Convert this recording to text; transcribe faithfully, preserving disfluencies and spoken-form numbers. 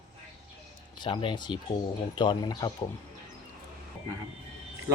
สามแรงสี่โพลวงจรมันนะครับผม นะครับ